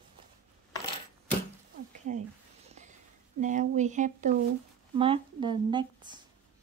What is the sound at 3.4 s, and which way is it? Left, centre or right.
Speech, right.